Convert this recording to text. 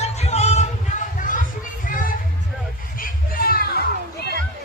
Now last we have Ikra.